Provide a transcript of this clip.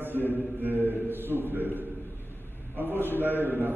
De suflet. Am fost și la el în